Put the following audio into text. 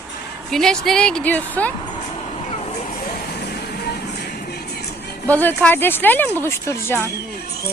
Güneş, nereye gidiyorsun? Balığı kardeşlerle mi buluşturacaksın?